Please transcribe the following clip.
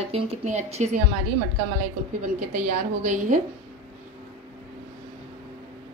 हूँ कितनी अच्छी सी हमारी मटका मलाई कुल्फ़ी बनके तैयार हो गई है।